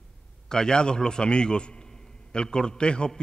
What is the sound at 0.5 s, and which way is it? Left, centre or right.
A man's voice, centre.